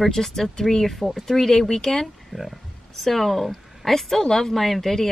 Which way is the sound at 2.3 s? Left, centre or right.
Right.